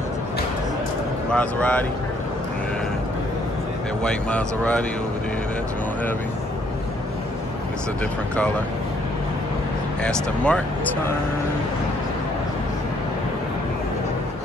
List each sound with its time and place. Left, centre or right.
1.3 s speech: centre
4.0 s speech: centre
10.0 s speech: centre